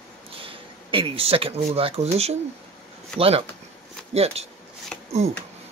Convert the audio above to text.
82nd rule of acquisition. Line up. Yet. Ooh.